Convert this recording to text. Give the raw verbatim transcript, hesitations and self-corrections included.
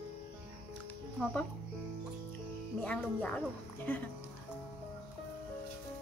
Ngon quá. Mì ăn luôn dở luôn.